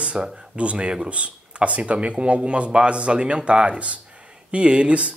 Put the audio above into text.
Dos negros, assim também como algumas bases alimentares. E eles